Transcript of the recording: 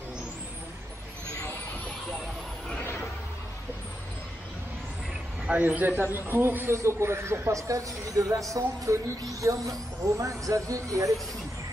Allez, vous êtes à mi-course, donc on a toujours Pascal, suivi de Vincent, Tony, Guillaume, Romain, Xavier et Alexis.